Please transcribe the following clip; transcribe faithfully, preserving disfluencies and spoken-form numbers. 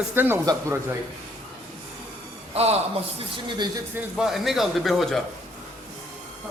Sesten de uzak duracağım. Aa, ama siz şimdi diyeceksiniz, "Ba- ne kaldı be hoca?"